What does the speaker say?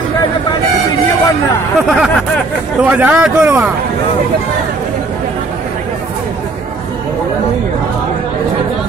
तो वहाँ जाएगा कौन वहाँ?